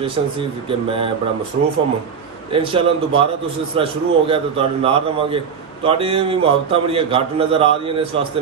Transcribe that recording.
سی کہ میں بڑا مصروف ہاں۔ انشاءاللہ دوبارہ توں سلسلہ شروع ہو گیا تے تہاڈے نال رہواں گے۔ تہاڈی وی محبتاں بڑیاں گھٹ نظر آ رہیاں نیں، اس واسطے۔